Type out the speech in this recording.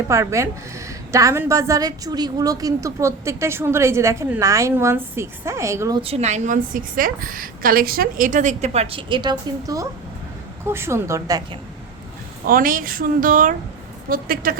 পারবেন। ডায়মন্ড বাজারের চুড়িগুলো কিন্তু প্রত্যেকটাই সুন্দর। এই যে দেখেন 916, হ্যাঁ, এগুলো হচ্ছে 916-এর কালেকশন। এটা দেখতে পাচ্ছি, এটাও কিন্তু খুব সুন্দর, দেখেন অনেক সুন্দর প্রত্যেকটা।